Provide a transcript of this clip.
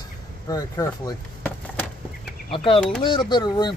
Very carefully. I've got a little bit of room.